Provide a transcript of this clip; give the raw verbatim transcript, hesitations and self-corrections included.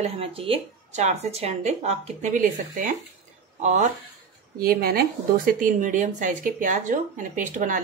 हमें चाहिए चार से छः अंडे, आप कितने भी ले सकते हैं। और ये मैंने दो से तीन मीडियम साइज के प्याज जो मैंने पेस्ट बना।